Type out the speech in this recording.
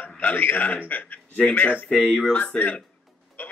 Tá ligado? Gente, é feio, eu sei.